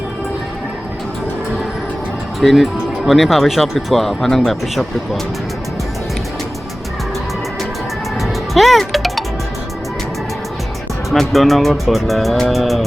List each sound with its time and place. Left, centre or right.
2.4 s speech: centre
8.2 s music: centre
11.1 s speech: centre